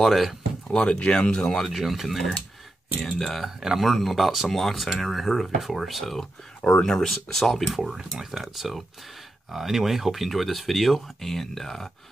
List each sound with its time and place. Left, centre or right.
0.0 s a sound: centre
0.7 s speech: left
1.1 s speech: left
1.6 s speech: centre
3.4 s speech: centre
3.8 s speech: centre
7.7 s speech: centre